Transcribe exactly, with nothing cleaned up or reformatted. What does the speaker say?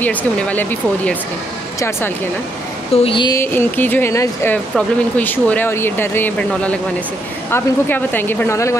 Years के होने वाले हैं, अभी फोर इयर्स के, चार साल के हैं ना। तो ये इनकी जो है ना प्रॉब्लम, इनको इशू हो रहा है और ये डर रहे हैं बरनौला लगवाने से। आप इनको क्या बताएंगे बरनौला लगवाने?